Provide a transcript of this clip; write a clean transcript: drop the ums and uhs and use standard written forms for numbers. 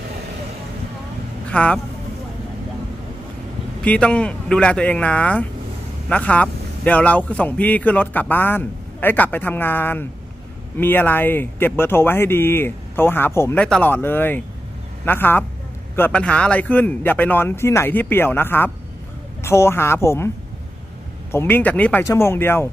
ครับ พี่ต้องดูแลตัวเองนะครับเดี๋ยวเราส่งพี่ขึ้นรถกลับบ้านไอ้กลับไปทำงาน มีอะไรเก็บเบอร์โทรไว้ให้ดีโทรหาผมได้ตลอดเลย นะครับเกิดปัญหาอะไรขึ้นอย่าไปนอนที่ไหนที่เปี่ยวนะครับ โทรหาผม ผมวิ่งจากนี้ไปชั่วโมงเดียว